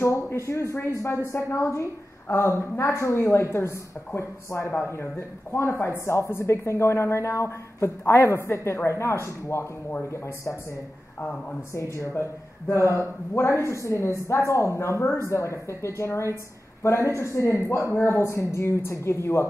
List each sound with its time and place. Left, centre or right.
0.0 s speech: left
8.0 s speech: left
11.7 s a woman's voice: left